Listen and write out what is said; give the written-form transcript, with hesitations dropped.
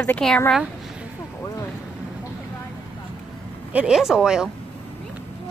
The camera. It's like oil or something. It is oil.